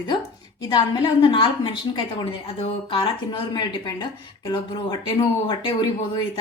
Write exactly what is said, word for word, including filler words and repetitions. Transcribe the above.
ಇದು ಇದಾದಮೇಲೆ ಒಂದು ನಾಲ್ಕು ಮೆಣಸಿನ್ಕಾಯಿ ತೊಗೊಂಡಿದ್ದೀನಿ. ಅದು ಖಾರ ತಿನ್ನೋದ್ರ ಮೇಲೆ ಡಿಪೆಂಡ್. ಕೆಲವೊಬ್ಬರು ಹೊಟ್ಟೆನೂ ಹೊಟ್ಟೆ ಉರಿಬೋದು ಈ ಥರ.